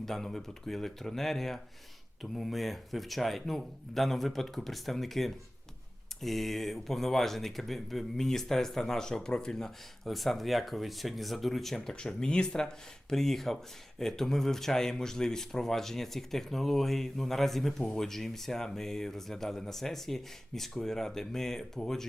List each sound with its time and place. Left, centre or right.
0.0 s speech: centre